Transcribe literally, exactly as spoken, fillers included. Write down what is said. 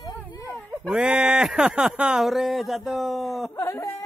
Weh, hore satu.